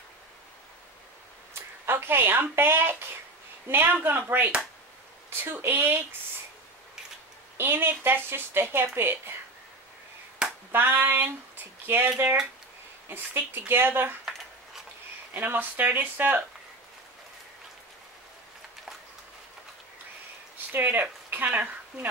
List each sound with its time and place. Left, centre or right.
1.5 s a sound: right
3.6 s speech: right
7.5 s speech: right
10.7 s speech: right
13.1 s speech: right
15.3 s speech: right
20.7 s speech: right